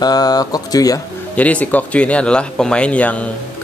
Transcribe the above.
Kokcu ya. Jadi si Kokcu ini adalah pemain yang